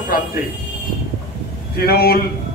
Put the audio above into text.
প্রান্তে তৃণমূল।